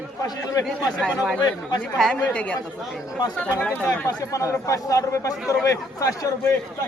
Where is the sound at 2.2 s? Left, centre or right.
Centre.